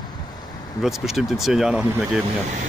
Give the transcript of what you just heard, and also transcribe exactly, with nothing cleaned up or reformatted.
Wird es bestimmt in zehn Jahren auch nicht mehr geben hier.